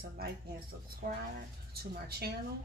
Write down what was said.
To like and subscribe to my channel.